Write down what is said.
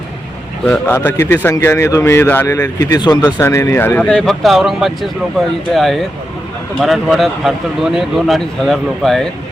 तर आता किती संख्येने तुम्ही इथं आलेले आहेत? किती स्वतंत्रसेनानी आलेले? आता हे फक्त औरंगाबादचेच लोक इथे आहेत. मराठवाड्यात फार तर 2-2.5 हजार लोक आहेत.